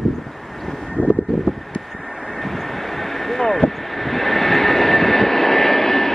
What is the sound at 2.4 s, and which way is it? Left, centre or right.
Vehicle, centre.